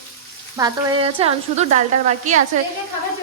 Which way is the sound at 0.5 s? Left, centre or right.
Centre.